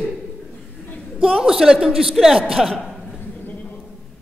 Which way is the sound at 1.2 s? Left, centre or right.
Centre.